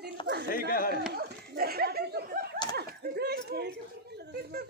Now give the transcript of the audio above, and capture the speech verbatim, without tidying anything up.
सही कहा।